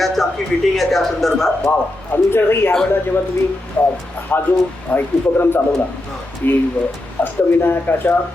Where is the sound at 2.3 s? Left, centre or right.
Left.